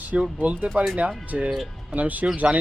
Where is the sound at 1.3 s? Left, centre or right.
Centre.